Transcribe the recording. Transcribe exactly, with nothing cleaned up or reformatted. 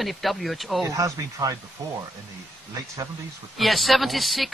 If W H O... It has been tried before in the late seventies. With Yes, seventy-six.